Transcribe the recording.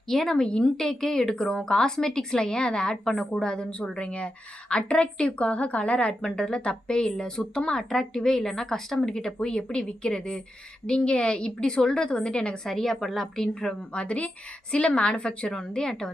ஏன் நம்ம இன்டேக்கே எடுக்கிறோம்? காஸ்மெட்டிக்ஸில் ஏன் அதை ஆட் பண்ணக்கூடாதுன்னு சொல்கிறீங்க? அட்ராக்டிவ்க்காக கலர் ஆட் பண்ணுறதுல தப்பே இல்லை. சுத்தமாக அட்ராக்டிவே இல்லைன்னா கஸ்டமர்கிட்ட போய் எப்படி விற்கிறது? நீங்கள் இப்படி சொல்கிறது வந்துட்டு எனக்கு சரியாக படல அப்படின்ற மாதிரி சில மேனுஃபேக்சர் வந்து என்கிட்ட.